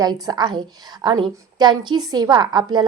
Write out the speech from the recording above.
द्यायचं आहे आणि त्यांची सेवा आपल्याला.